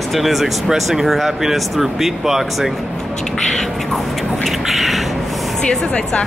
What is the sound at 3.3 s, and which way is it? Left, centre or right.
Speech, centre.